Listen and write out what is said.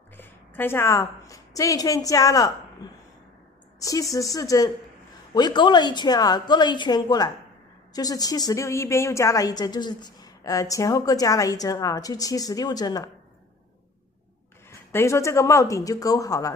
看一下啊，这一圈加了74针，我又勾了一圈啊，勾了一圈过来，就是76，一边又加了一针，就是前后各加了一针啊，就76针了。等于说这个帽顶就勾好了。